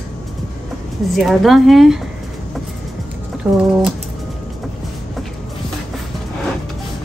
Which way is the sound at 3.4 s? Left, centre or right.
Centre.